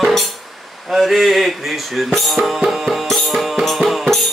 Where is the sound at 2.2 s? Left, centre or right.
Centre.